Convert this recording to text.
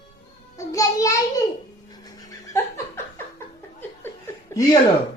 কি হলো?